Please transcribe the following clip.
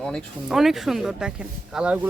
অনেক সুন্দর, অনেক সুন্দর দেখেন। কালারগুলো।